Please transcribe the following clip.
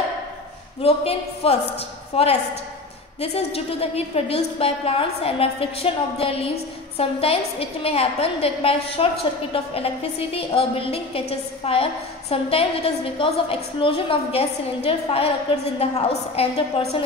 Broken forest. This is due to the heat produced by plants and by friction of their leaves. Sometimes it may happen that by short circuit of electricity a building catches fire. Sometimes it is because of explosion of gas cylinder fire occurs in the house and the person